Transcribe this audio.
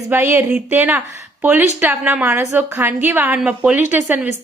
ભાઈએ રીતેના પોલીસ સ્ટાફના માણસો ખાનગી વાહનમાં પોલીસ સ્ટેશન.